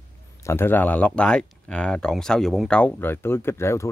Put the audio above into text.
Thành thử ra là lót đáy, trộn 6 vụ 4 trấu rồi tưới kích rễ thuốc.